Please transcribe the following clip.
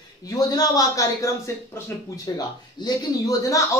योजना व कार्यक्रम से प्रश्न पूछेगा, लेकिन योजना और